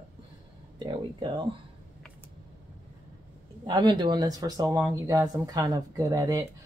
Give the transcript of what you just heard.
There we go. I've been doing this for so long, you guys. I'm kind of good at it.